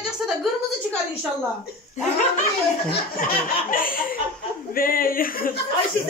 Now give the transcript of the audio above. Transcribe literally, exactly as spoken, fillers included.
Çıkacaksa da kırmızı çıkar inşallah. Ve Ayşe.